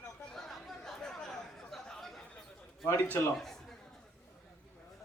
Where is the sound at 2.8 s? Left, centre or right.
Left.